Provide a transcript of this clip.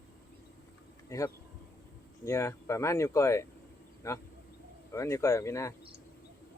นี่ครับ เหยื่อประมาณนิ้วก้อย เนาะ ประมาณนิ้วก้อยของพี่นา